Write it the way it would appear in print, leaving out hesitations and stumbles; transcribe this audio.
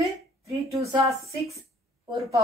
3 2 are 6, ஒரு.